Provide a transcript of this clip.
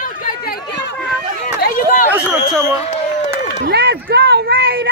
There you go. That's what I'm talking about. Let's go, Raiders.